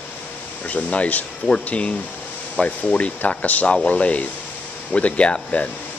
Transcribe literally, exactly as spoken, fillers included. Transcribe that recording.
There's a nice fourteen by forty Takisawa lathe with a gap bed.